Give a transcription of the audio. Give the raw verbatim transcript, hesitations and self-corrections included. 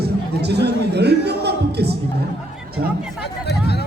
네, 죄송하지만 열 명만 뽑겠습니다. 자.